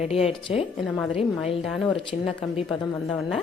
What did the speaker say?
Ready ஆயிடுச்சு. இந்த மாதிரி மைல்டான ஒரு சின்ன கம்பி பதம் வந்தவுடனே.